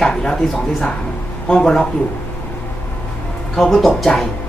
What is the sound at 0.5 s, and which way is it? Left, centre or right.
Speech, left.